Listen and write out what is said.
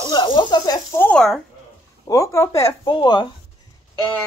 Look, I woke up at 4. Woke up at 4. And